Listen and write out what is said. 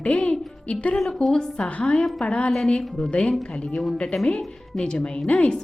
అంటే ఇతరులకు సహాయపడాలనే హృదయం కలిగి ఉండటమే నిజమైన.